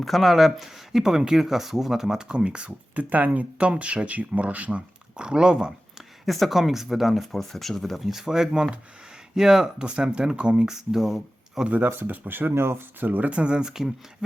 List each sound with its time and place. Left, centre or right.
0.0 s speech: centre; by 4.8 s right
5.1 s speech: centre
6.2 s speech: centre
8.0 s speech: centre
10.7 s speech: centre
11.9 s speech: right; by 13.8 s centre